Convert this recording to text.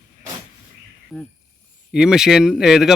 ഈ മെഷീൻ ഏത്?